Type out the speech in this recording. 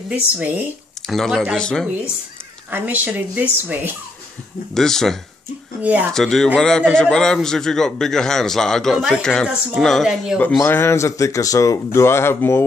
This way. What Not like this way? I do is, I measure it this way. This way. Yeah. So what happens if you got bigger hands? Like I got thicker hands. No, my hands are smaller than yours. But my hands are thicker. So do I have more